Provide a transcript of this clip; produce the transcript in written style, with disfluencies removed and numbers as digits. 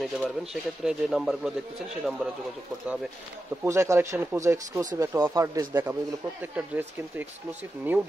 নিতে পারবেন। সেক্ষেত্রে যে নাম্বারগুলো দেখতেছেন সেই নাম্বারে যোগাযোগ করতে হবে। তো পূজা কালেকশন, পূজা এক্সক্লুসিভ একটা অফার ড্রেস দেখাবো। এগুলো প্রত্যেকটা ড্রেস কিন্তু এক্সক্লুসিভ নিউ।